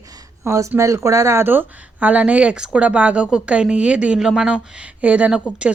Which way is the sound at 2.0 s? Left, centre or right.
Right.